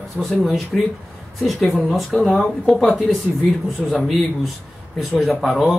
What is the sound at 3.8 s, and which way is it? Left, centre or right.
Speech, centre.